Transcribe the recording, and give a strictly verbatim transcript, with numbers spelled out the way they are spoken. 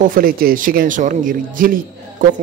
Foofale ca Ziguinchor ngir jëli kooku.